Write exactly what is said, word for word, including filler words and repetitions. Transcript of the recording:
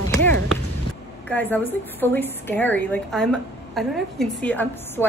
Hair. Guys, that was like fully scary. Like I'm, I don't know if you can see, I'm sweating.